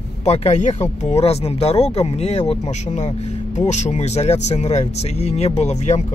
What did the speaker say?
Пока ехал по разным дорогам, мне вот машина по шумоизоляции нравится. И не было в ямках.